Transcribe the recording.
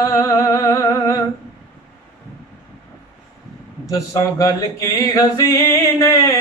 دساں گل کی حزین اے۔